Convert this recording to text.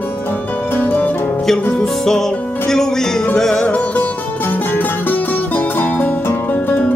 que a luz do sol ilumina.